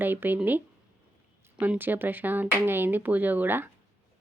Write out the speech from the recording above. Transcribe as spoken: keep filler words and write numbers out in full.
అయిపోయింది. మంచిగా ప్రశాంతంగా అయింది పూజ కూడా.